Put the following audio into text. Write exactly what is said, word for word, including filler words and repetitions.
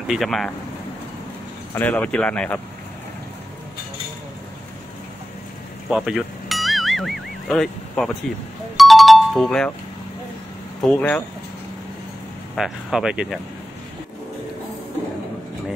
ที่จะมา อันนี้เราไปกินร้านไหนครับ ปอประยุทธ์ เอ้ยปอประทีป ถูกแล้ว ถูกแล้วไปเข้าไปกินกัน